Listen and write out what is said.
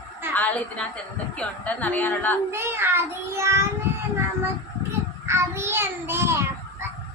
ആൾ ഇതിനകത്ത് എന്തൊക്കെയുണ്ടെന്ന് അറിയാനുള്ള ഇത് അറിയാന് നമുക്ക് അറിയണ്ടേ? അപ്പൊ.